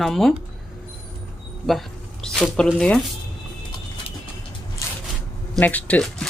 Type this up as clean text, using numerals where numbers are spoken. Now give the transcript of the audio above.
బా సూపర్ ఉందిగా. నెక్స్ట్.